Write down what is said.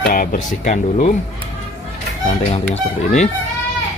Kita bersihkan dulu ranting-rantingnya seperti ini.